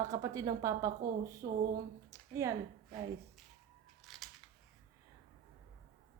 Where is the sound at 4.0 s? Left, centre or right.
Centre.